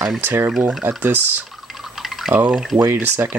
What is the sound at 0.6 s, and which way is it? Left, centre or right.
Speech, right.